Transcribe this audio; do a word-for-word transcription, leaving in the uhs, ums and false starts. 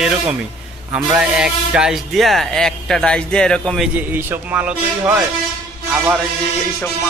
এরকমই আমরা এক ডাইস দিয়া, একটা ডাইস দিয়ে এরকম এই যে এইসব মালও তৈরি হয়, আবার এই যে এইসব মাল।